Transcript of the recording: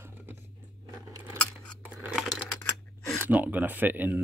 It's not going to fit in